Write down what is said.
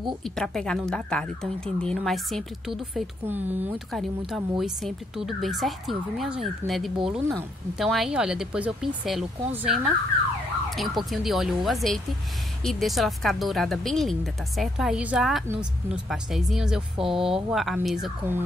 E pra pegar no da tarde, estão entendendo? Mas sempre tudo feito com muito carinho, muito amor e sempre tudo bem certinho, viu, minha gente? Não é de bolo, não. Então aí, olha, depois eu pincelo com gema e um pouquinho de óleo ou azeite e deixo ela ficar dourada bem linda, tá certo? Aí já nos pastéisinhos eu forro a mesa com